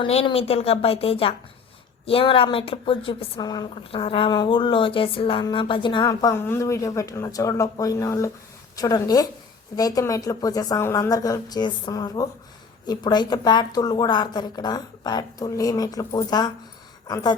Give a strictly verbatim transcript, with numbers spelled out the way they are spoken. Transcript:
నేను మీ తెలుగు అబ్బాయి తేజ. ఏమరా మెట్ల పూజ చూపిస్తున్నాం అనుకుంటున్నారా? మా ఊళ్ళో చేసిల్ల అన్న భజన ముందు వీడియో పెట్టున్న చూడలేకపోయిన వాళ్ళు చూడండి. ఇదైతే మెట్ల పూజ సాములు అందరు కలిపి చేస్తున్నారు. ఇప్పుడైతే ప్యాట్ తుళ్ళు కూడా ఆడతారు ఇక్కడ. ప్యాట్ తుల్లి, మెట్ల పూజ అంతా.